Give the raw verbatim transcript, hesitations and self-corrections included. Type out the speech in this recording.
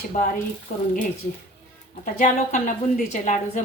बारीक करून घ्यायची. आता ज्या लोकांना बुंदीचे लाडू जम.